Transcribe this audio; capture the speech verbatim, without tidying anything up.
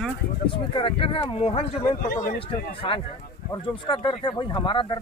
इसमें कैरेक्टर है मोहन, जो मेन प्रोटोगनिस्ट है, किसान है, और जो उसका दर्द है वही हमारा दर्द।